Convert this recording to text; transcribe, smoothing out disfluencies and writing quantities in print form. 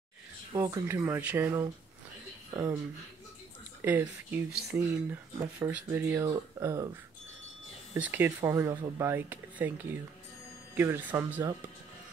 Welcome to my channel. If you've seen my first video of this kid falling off a bike, thank you. Give it a thumbs up.